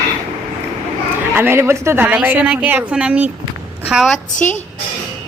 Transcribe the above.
আমি বলছি তো দাদা সোনাকে এখন আমি খাওয়াচ্ছি।